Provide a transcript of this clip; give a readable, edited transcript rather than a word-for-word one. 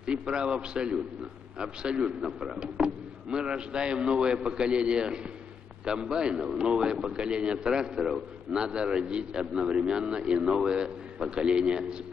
Ты прав абсолютно, абсолютно прав. Мы рождаем новое поколение комбайнов, новое поколение тракторов. Надо родить одновременно и новое поколение.